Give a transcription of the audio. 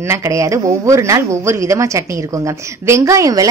கிடையாது. ஒவ்வொரு நாள் ஒவ்வொரு விதமா சட்னி இருக்குங்க. வெங்காயம் விலை.